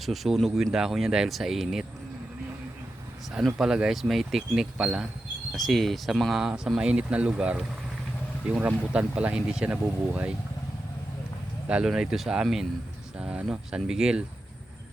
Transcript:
Susunog yung dahon niya dahil sa init. Sa ano pala guys, may technique pala. Kasi sa mainit na lugar, yung rambutan pala hindi siya nabubuhay. Lalo na ito sa amin, sa ano, San Miguel.